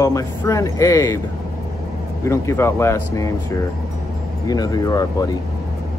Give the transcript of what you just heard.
My friend Abe, we don't give out last names here. You know who you are, buddy.